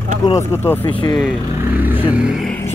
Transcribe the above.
Cunoscut o fi și.